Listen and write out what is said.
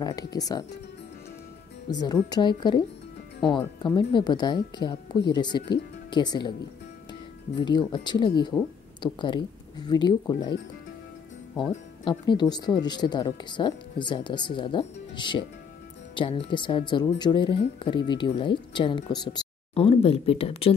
पराठे के साथ। ज़रूर ट्राई करें और कमेंट में बताएं कि आपको ये रेसिपी कैसे लगी। वीडियो अच्छी लगी हो तो करें वीडियो को लाइक और अपने दोस्तों और रिश्तेदारों के साथ ज़्यादा से ज़्यादा शेयर। चैनल के साथ ज़रूर जुड़े रहें, करें video like, channel को सब्सक्राइब और बेल पे टैप।